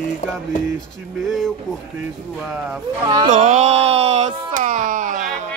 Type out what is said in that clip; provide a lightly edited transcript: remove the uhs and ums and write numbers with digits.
Liga neste meu cortejo afro. Nossa!